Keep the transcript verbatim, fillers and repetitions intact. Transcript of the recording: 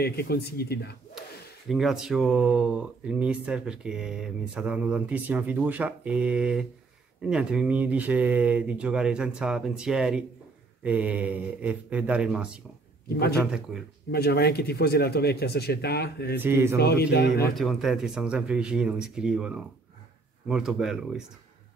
Che consigli ti dà? Ringrazio il mister perché mi sta dando tantissima fiducia e, e niente, mi dice di giocare senza pensieri e, e- e dare il massimo. L'importante è quello. Immagino avrai anche i tifosi della tua vecchia società. Eh, Sì, sono tutti Florida, eh. molto contenti, stanno sempre vicino, mi scrivono. Molto bello questo.